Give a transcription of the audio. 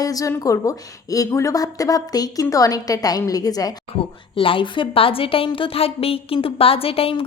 আয়োজন করব, এগুলো ভাবতে ভাবতেই কিন্তু অনেকটা টাইম লেগে যায়। দেখো, লাইফে বাজে টাইম তো থাকবেই, কিন্তু বাজে টাইম।